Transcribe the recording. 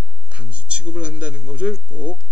단수 취급을 한다는 것을 꼭.